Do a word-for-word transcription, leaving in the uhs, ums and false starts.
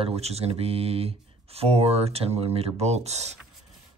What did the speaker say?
Which is gonna be four ten millimeter bolts.